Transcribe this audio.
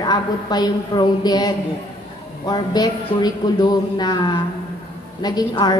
Abot pa yung PRODED or BEC curriculum na naging R.